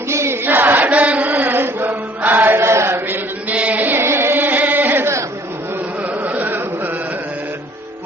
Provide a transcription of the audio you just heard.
அடங்கும் அளவில் நேரம்.